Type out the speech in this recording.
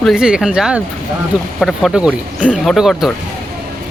বলেছি এখানে যা, দুটো ফটো করি, ফটো কর তোর।